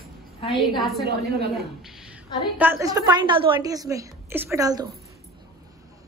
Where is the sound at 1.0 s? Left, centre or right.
Right.